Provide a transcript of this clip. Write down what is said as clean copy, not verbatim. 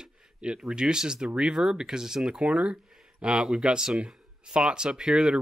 It reduces the reverb because it's in the corner. We've got some thoughts up here that are